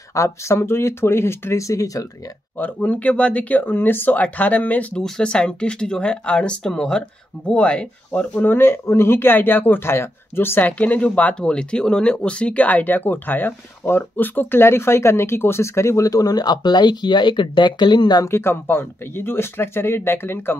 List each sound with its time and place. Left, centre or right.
0.1 s speech: left
2.5 s speech: left
4.9 s speech: centre
8.5 s speech: left
10.7 s speech: centre; by 16.1 s left
16.1 s speech: left
18.2 s speech: left